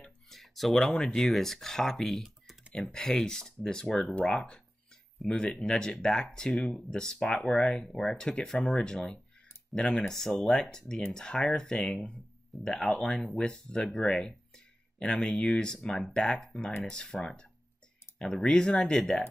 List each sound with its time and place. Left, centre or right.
0.3 s a sound: centre
0.8 s speech: centre
2.2 s typing: centre
2.7 s speech: centre
4.0 s speech: left